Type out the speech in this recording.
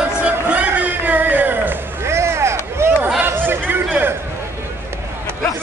Some gravy in your ear. Yeah. Perhaps a Q-tip.